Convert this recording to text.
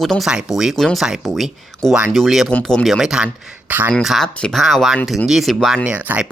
กูต้องใส่ปุ๋ย กูต้องใส่ปุ๋ย กูหว่านยูเรียพรมๆเดี๋ยวไม่ทัน ทันครับ 15 วันถึง 20 วันเนี่ยใส่